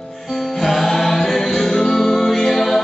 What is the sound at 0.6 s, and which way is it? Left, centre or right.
Music, centre.